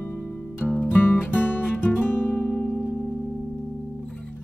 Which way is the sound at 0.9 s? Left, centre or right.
Left.